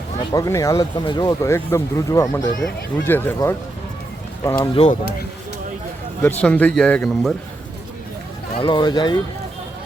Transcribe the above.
અને પગની હાલત તમે જુઓ તો એકદમ ધ્રુજવા માંડે છે, ધ્રુજે છે પગ. પણ આમ જુઓ તમે, દર્શન થઈ ગયા એક નંબર. હાલો હવે જઈ.